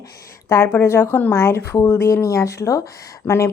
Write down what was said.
তারপরে যখন মায়ের ফুল দিয়ে নিয়ে আসলো, মানে।